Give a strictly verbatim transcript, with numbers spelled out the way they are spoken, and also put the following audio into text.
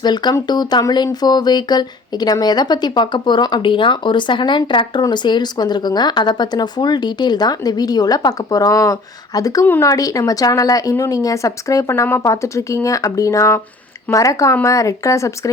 Welcome to Tamil Info Vehicle. இன்றைக்கி நம்ம எதை பற்றி பார்க்க போகிறோம் அப்படின்னா, ஒரு second hand tractor ஒன்று சேல்ஸ்க்கு வந்திருக்குங்க. அதை பற்றின ஃபுல் டீட்டெயில் தான் இந்த வீடியோவில் பார்க்க போகிறோம். அதுக்கு முன்னாடி நம்ம சேனலை இன்னும் நீங்கள் சப்ஸ்கிரைப் பண்ணாமல் பார்த்துட்ருக்கீங்க அப்படின்னா மறக்காமல் red colour subscribe.